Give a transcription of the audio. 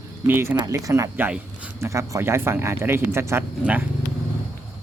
มีขนาดเล็กขนาดใหญ่นะครับ ขอย้ายฝั่งอาจจะได้เห็นชัดๆนะ